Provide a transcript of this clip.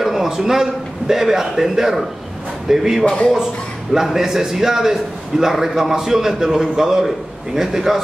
Nacional debe atender de viva voz las necesidades y las reclamaciones de los educadores. En este caso,